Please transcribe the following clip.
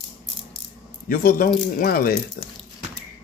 E eu vou dar um alerta.